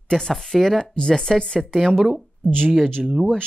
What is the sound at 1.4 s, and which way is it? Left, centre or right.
Speech, left.